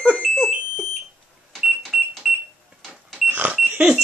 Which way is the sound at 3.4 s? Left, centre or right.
Right.